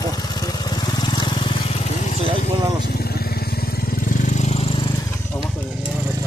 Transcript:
Sí, ahí vuela los. Vamos a.